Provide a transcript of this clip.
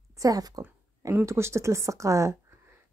تساعفكم، يعني ما تقولش تتلصق.